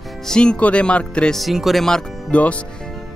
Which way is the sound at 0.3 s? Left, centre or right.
Centre.